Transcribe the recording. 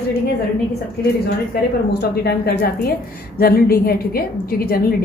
Reading है, जरूरी नहीं कि सबके लिए रिजोनेट करे, पर most of the time कर जाती है। जनरल रीडिंग है, ठीक है, क्योंकि जनरल रीडिंग।